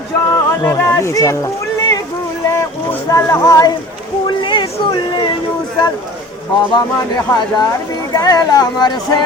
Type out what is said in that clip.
জল রাশি কুলি গুলে উসাল হয়, কুলি কুলি উসাল। বাবা মানে হাজার বিঘাল আমার।